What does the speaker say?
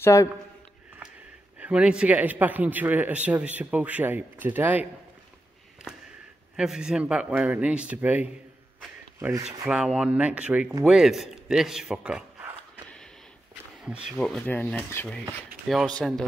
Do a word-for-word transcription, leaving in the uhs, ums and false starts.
So we need to get this back into a, a serviceable shape today. Everything back where it needs to be. Ready to plough on next week with this fucker. This is what we're doing next week. The Arcenda.